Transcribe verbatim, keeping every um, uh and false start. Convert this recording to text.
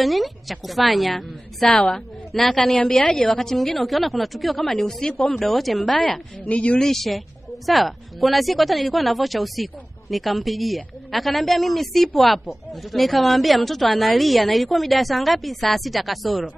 Nini cha kufanya, sawa. Na akaniambiaje, wakati mwingine ukiona kuna tukio kama ni usiku au muda wote mbaya, nijulishe, sawa. Kuna siku hata nilikuwa na vocha usiku, nikampigia, akanambia mimi sipo hapo. Nikamwambia mtoto analia, na ilikuwa mida ya saa ngapi? Saa sita kasoro.